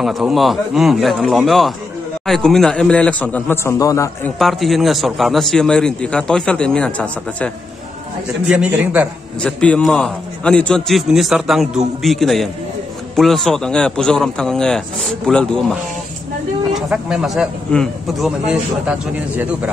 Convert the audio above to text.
Nga tho ma le kan lom yo ai kumina MLA election kan hmachhawn dawn a, eng party hian nge sorkar na siam ai rin tih kha tawi fel te min han chhan sak ta che. ZPM hi ka ring ber. ZPM ma ani chuan Chief Minister tang duh bik in a em? Pu Lalsawta nge, Pu Zoramthanga nge, Pu Lalduhoma? Tha vek mai mahse Pu Duhoma hi tun atan chuanin zia deuh ber.